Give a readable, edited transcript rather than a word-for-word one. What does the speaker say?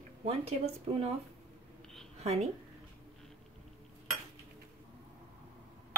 1 tablespoon of honey.